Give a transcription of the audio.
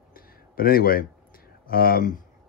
But anyway,